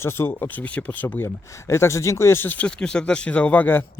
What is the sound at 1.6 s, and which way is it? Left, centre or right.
Speech, left.